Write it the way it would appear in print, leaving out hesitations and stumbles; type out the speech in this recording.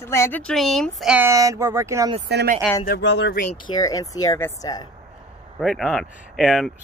Land of Dreams, and we're working on the cinema and the roller rink here in Sierra Vista. Right on. And